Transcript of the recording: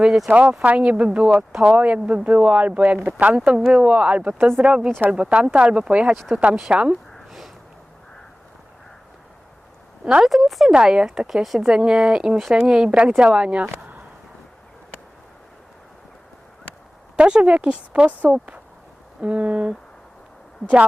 Powiedzieć, o, fajnie by było to, jakby było, albo jakby tamto było, albo to zrobić, albo tamto, albo pojechać tu, tam, siam. No ale to nic nie daje, takie siedzenie i myślenie i brak działania. To, że w jakiś sposób